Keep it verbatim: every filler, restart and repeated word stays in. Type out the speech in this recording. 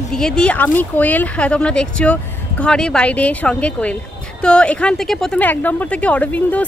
দিয়ে দিই আমি কোয়েল, তোমরা দেখছো ঘরে বাইরে সঙ্গে কোয়েল। তো এখান থেকে প্রথমে এক নম্বর থেকে অরবিন্দ।